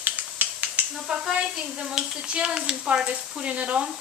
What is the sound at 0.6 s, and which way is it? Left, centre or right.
Speech, right.